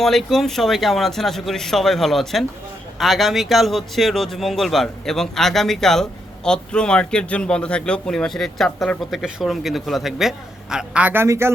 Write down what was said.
আলাইকুম, সবাই কেমন আছেন? আশা করি সবাই ভালো আছেন। আগামীকাল হচ্ছে রোজ মঙ্গলবার এবং আগামীকাল অত্র মার্কেট জোন বন্ধ থাকলেও পূর্ণিমাসের এই চারতলার প্রত্যেকটা শোরুম কিন্তু খোলা থাকবে। আর আগামীকাল।